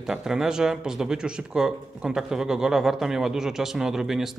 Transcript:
Trenerze, po zdobyciu szybko kontaktowego gola Warta miała dużo czasu na odrobienie strat.